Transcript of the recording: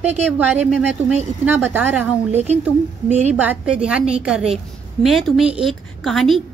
के बारे में मैं तुम्हें इतना बता रहा हूँ, लेकिन तुम मेरी बात पे ध्यान नहीं कर रहे। मैं तुम्हें एक कहानी।